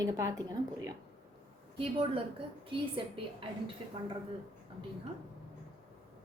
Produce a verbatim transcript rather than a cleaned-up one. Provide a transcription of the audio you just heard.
நீங்கள் பார்த்தீங்கன்னா புரியும். கீபோர்டில் இருக்க கீஸ் எப்படி ஐடென்டிஃபை பண்ணுறது அப்படின்னா.